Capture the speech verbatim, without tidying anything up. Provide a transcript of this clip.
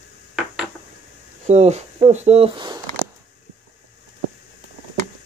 So, first off,